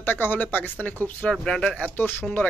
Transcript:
টাকা হলে পাকিস্তানি খুবসুরত ব্র্যান্ডের এত সুন্দর।